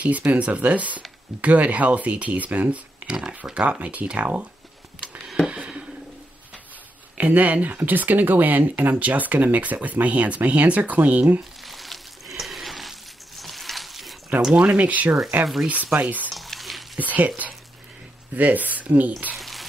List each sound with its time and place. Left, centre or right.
0.0 s speech: right
3.1 s speech: centre
5.5 s a sound: right
7.2 s speech: right
11.6 s a sound: centre
14.5 s speech: right
16.3 s a sound: centre
17.0 s speech: right
18.3 s speech: right
19.3 s frying: centre